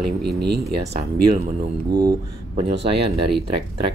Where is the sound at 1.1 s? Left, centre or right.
Right.